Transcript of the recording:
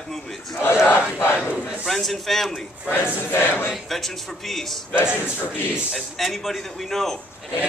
Movements. Other Occupy movements. Friends and family. Friends and family. Veterans for Peace. Veterans for Peace. As anybody that we know.